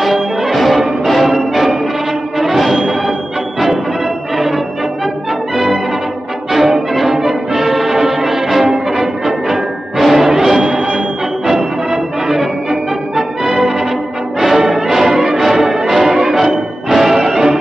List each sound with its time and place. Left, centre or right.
0.0 s music: centre
6.9 s music: centre
11.9 s music: centre